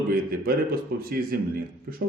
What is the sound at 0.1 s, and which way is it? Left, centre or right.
A man's voice, right.